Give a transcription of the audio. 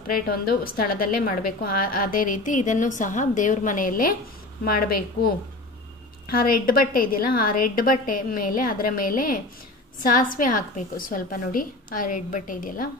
Separate ಒಂದು ಸ್ಥಳದಲ್ಲೇ ಮಾಡಬೇಕು. ಅದೇ ರೀತಿ ಇದನ್ನು ಸಹ ದೇವ್ರ ಮನೆಯಲ್ಲೇ ಮಾಡಬೇಕು. ಆ ರೆಡ್ ಬಟ್ಟೆ ಇದೆಯಲ್ಲ, ಆ ರೆಡ್ ಬಟ್ಟೆ ಮೇಲೆ ಅದರ ಮೇಲೆ ಸಾಸಿವೆ ಹಾಕಬೇಕು ಸ್ವಲ್ಪ. ನೋಡಿ, ಆ ರೆಡ್ ಬಟ್ಟೆ ಇದೆಯಲ್ಲ.